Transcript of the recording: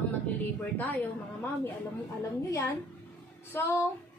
Nagli-labor tayo, mga mami, alam nyo yan. So,